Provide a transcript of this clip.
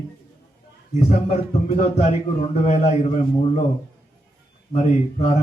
December 9వ తారీఖు 2023లో మరి ప్రారంభ.